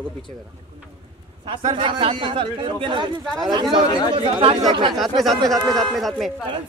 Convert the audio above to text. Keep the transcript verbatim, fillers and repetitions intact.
पीछे करा। सर, साथ में, साथ में, साथ में, साथ में, साथ में, साथ में।